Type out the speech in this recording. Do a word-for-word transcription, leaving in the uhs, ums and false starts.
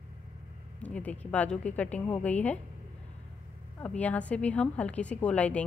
ये देखिए बाजू की कटिंग हो गई है। अब यहाँ से भी हम हल्की सी गोलाई देंगे।